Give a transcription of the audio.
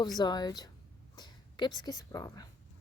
Повзають. Кепські справи.